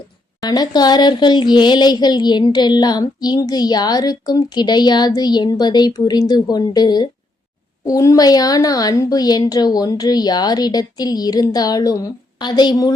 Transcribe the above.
பணக்காரர்கள் ஏழைகள் என்றெல்லாம் இங்கு யாருக்கும் கிடையாது என்பதை புரிந்து கொண்டு, உண்மையான அன்பு என்ற ஒன்று யாரிடத்தில் இருந்தாலும் அதை முழு.